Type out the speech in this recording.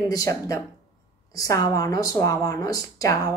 എന്ത് ശബ്ദം? സാവാണോ, സ്വാവാണോ, സ്റ്റാവാണോ?